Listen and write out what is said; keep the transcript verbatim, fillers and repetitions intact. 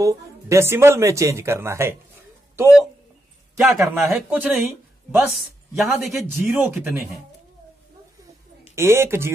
Decimal में change करना है। तो क्या करना है, कुछ नहीं, बस यहां देखिए जीरो कितने हैं, एक जीरो।